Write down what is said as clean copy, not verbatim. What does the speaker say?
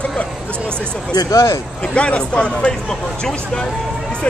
Come back. I just want to say something. Yeah, go ahead. The guy that started Facebook, a Jewish guy, he said.